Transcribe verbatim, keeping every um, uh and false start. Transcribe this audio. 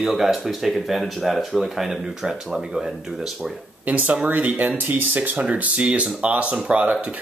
Deal, guys. Please take advantage of that. It's really kind of Nutrend to let me go ahead and do this for you. In summary, the N T six hundred C is an awesome product to